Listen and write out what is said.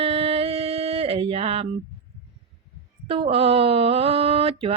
yaac duqv oc, juangc